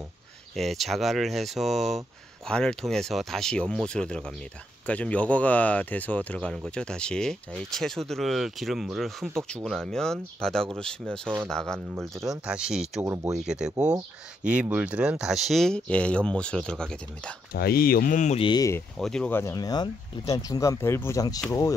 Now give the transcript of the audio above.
자갈을 해서 관을 통해서 다시 연못으로 들어갑니다. 그러니까 좀 여과가 돼서 들어가는 거죠, 다시. 자, 이 채소들을 기름물을 흠뻑 주고 나면 바닥으로 스며서 나간 물들은 다시 이쪽으로 모이게 되고, 이 물들은 다시 연못으로 들어가게 됩니다. 자, 이 연못물이 어디로 가냐면 일단 중간 밸브 장치로.